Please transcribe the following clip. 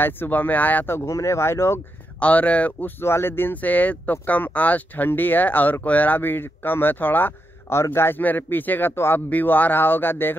आज सुबह में आया था घूमने भाई लोग, और उस वाले दिन से तो कम आज ठंडी है और कोहरा भी कम है थोड़ा। और गाइस मेरे पीछे का तो अब व्यू आ रहा होगा, देख।